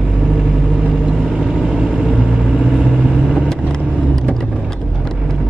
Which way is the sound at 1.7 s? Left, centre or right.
Centre.